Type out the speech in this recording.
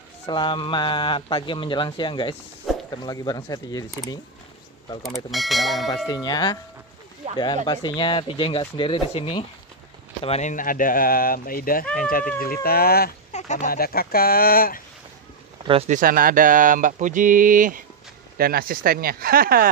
Selamat pagi menjelang siang guys. Ketemu lagi bareng saya TJ di sini. Welcome back to my channel yang pastinya. Dan pastinya TJ nggak sendiri di sini. Temanin ada Mbak Ida yang cantik jelita, sama ada kakak. Terus di sana ada Mbak Puji dan asistennya.